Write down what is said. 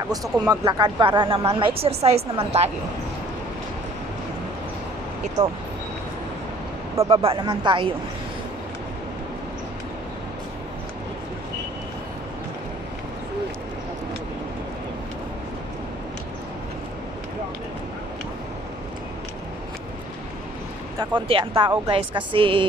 Gusto ko maglakad para naman ma-exercise naman tayo. Ito. Bababa naman tayo. Kakonti ang tao guys kasi.